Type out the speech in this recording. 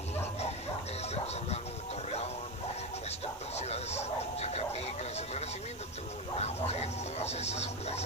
Estamos hablando de Torreón, las ciudades, Zacatecas. El Renacimiento tuvo un auge en todas esas plazas.